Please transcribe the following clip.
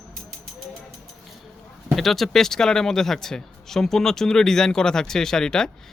এটা হচ্ছে পেস্ট কালারের মধ্যে থাকছে, সম্পূর্ণ চুনরি ডিজাইন করা থাকছে এই শাড়িটায়।